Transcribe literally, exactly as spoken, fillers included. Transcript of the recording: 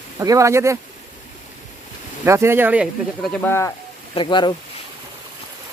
Oke, Pak, lanjut ya. Lewat sini aja kali ya, kita, kita coba trek baru.